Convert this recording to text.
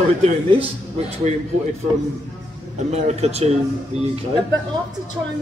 We're doing this, which we imported from America to the UK. But after trying